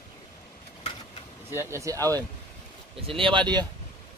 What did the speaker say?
You see that? You see Owen? You see Labor Day?